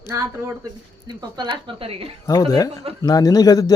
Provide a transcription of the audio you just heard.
ನಾ ಹತ್ರ ಓಡ್ತೀನಿ, ನಿಮ್ಮ ಪಪ್ಪ ಲಾಸ್ಟ್ ಬರ್ತಾರೆ ಈಗ. ಹೌದೇ? ನಾನು ನಿನಗೆ ಹೇಳ್ತಿದ್ದೆ.